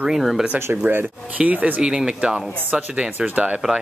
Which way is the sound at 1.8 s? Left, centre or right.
Centre.